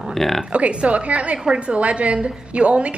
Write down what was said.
Yeah. Okay, so apparently according to the legend, you only